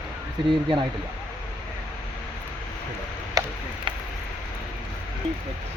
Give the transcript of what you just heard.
സ്ഥിരീകരിക്കാനായിട്ടില്ല.